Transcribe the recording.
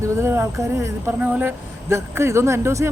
ആൾക്കാർ ഈ പറഞ്ഞ പോലെ ഇതൊന്നും എൻഡോസ് ചെയ്യാൻ.